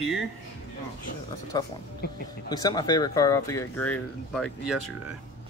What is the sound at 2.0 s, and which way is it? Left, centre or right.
Speech, left.